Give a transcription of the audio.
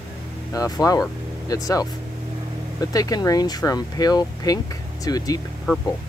flower itself. But they can range from pale pink to a deep purple.